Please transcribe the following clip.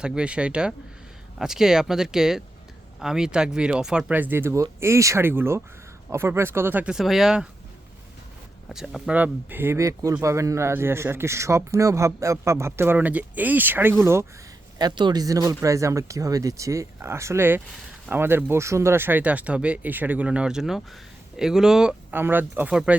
থাকবে এই শাড়িটা। আজকে আপনাদেরকে আমি তাকবীর অফার প্রাইস দিয়ে দেবো এই শাড়িগুলো। অফার প্রাইস কত থাকতেছে ভাইয়া? আচ্ছা, আপনারা ভেবে কুল পাবেন না যে আর কি স্বপ্নেও ভাবতে পারবেন না যে এই শাড়িগুলো এত রিজনেবল প্রাইসে আমরা কিভাবে দিচ্ছি। আসলে আমাদের বসুন্ধরা শাড়িতে আসতে হবে এই শাড়িগুলো নেওয়ার জন্য। এগুলো আমরা অফার প্রাইস।